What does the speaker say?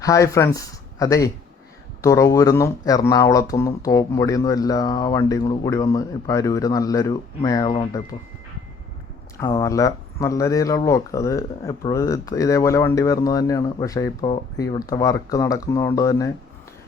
Hi friends, അതേ തുറവൂരിൽ നിന്നും എറണാകുളത്തുനിന്നും തോപ്പുംപടിയിൽ നിന്നും എല്ലാ വണ്ടികളും കൂടി വന്ന് ഇപ്പോൾ അരൂർ നല്ലൊരു മേളമുണ്ട് ഇപ്പോൾ. അത് നല്ല നല്ല രീതിയിലുള്ള ബ്ലോക്ക്. അത് എപ്പോഴും ഇതേപോലെ വണ്ടി വരുന്നത് തന്നെയാണ്. പക്ഷേ ഇപ്പോൾ ഇവിടുത്തെ വർക്ക് നടക്കുന്നതുകൊണ്ട് തന്നെ.